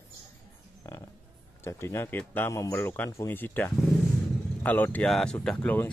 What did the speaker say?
Nah, jadinya kita memerlukan fungisida. Kalau dia sudah glowing.